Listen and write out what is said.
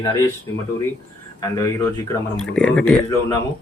Naresh నిమ్మటూరి. And ఈరోజు ఇక్కడ మనం మున్నూరు విలేజ్ లో ఉన్నాము.